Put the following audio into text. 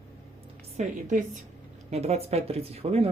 Все, і десь на 25-30 хвилин.